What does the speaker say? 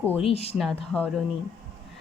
করিস না ধরণী।